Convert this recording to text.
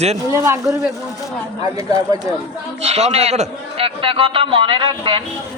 শুনেন, একটা কথা মনে রাখবেন।